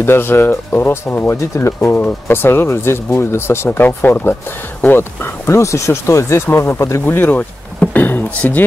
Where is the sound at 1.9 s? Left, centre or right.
Left.